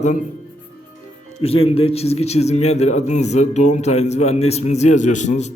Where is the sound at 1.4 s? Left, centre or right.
Left.